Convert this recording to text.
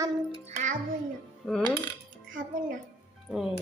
আমি খাবো না। হুম। খাবো না।